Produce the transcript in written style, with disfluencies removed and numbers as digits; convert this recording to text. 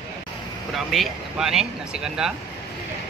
Aku dah ambil, nampak ni nasi kandar.